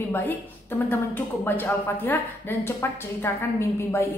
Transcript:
Baik, teman-teman cukup baca Al-Fatihah dan cepat ceritakan mimpi baik.